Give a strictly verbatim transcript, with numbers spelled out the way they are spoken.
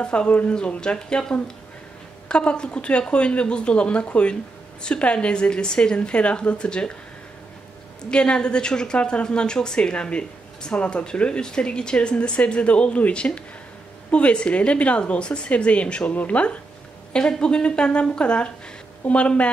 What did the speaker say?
Favoriniz olacak. Yapın, kapaklı kutuya koyun ve buzdolabına koyun. Süper lezzetli, serin, ferahlatıcı. Genelde de çocuklar tarafından çok sevilen bir salata türü. Üstelik içerisinde sebze de olduğu için bu vesileyle biraz da olsa sebze yemiş olurlar. Evet, bugünlük benden bu kadar. Umarım beğenmişsinizdir.